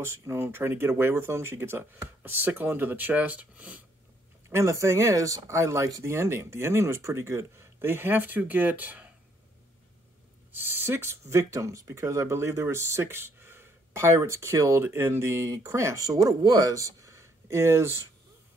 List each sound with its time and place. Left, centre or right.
0.0 s speech: right
4.5 s speech: right
10.5 s speech: right
12.0 s speech: right
14.8 s speech: right
16.1 s speech: right